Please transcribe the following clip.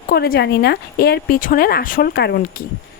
করে জানি না এর পিছনের আসল কারণ কি।